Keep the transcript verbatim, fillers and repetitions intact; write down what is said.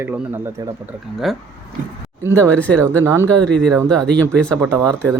வந்து நல்லா தேடப்பட்டிருக்காங்க. இந்த வரிசையில் வந்து நான்காவது ரீதியில் வந்து அதிகம் பேசப்பட்ட வார்த்தை எதுன்னு.